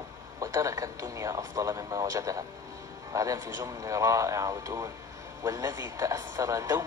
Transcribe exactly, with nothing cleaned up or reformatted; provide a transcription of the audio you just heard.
وترك الدنيا أفضل مما وجدها. بعدين في جملة رائعة بتقول: والذي تأثر.